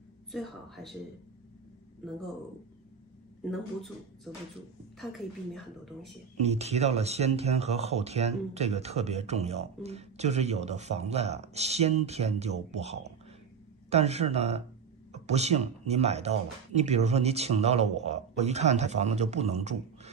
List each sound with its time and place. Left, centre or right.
0.3 s a woman's voice: centre
4.9 s a woman's voice: centre
6.4 s speech: centre